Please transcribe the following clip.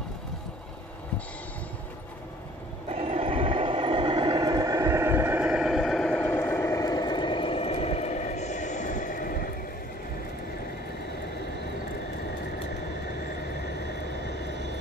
(no speech)